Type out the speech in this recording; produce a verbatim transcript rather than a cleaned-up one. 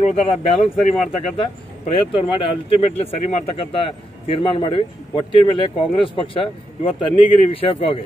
Balance ಸರಿ ಮಾಡ್ತಕ್ಕಂಥ ಪ್ರಯತ್ನ ಮಾಡಿ ಅಲ್ಟಿಮೇಟ್ಲಿ ಸರಿ ಮಾಡ್ತಕ್ಕಂಥ ತೀರ್ಮಾನ ಮಾಡಿವಿ. ಒಟ್ಟಿನ ಮೇಲೆ ಕಾಂಗ್ರೆಸ್ ಪಕ್ಷ ಇವತ್ತು ಅಣ್ಣಿಗೇರಿ ವಿಷಯಕ್ಕಾಗಿ.